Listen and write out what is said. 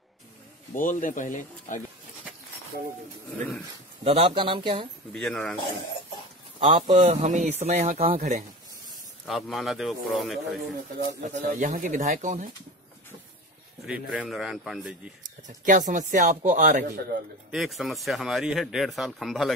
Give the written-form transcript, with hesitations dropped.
बोल दें पहले आगे। दादा, आपका नाम क्या है? विजय नारायण सिंह। आप हम इस समय यहाँ कहाँ खड़े हैं? आप माना देवपुरा में खड़े हैं। अच्छा, यहाँ के विधायक कौन है? श्री प्रेम नारायण पांडे जी। अच्छा, क्या समस्या आपको आ रही है? एक समस्या हमारी है, 1.5 साल खंभा।